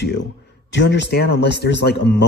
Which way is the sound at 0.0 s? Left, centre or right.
Left.